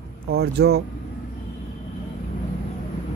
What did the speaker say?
और जो।